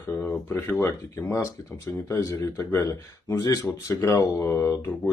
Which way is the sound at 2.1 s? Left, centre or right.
Left.